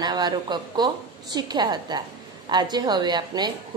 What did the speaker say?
વાળો કક્કો શીખ્યા હતા. આજે હવે આપણે.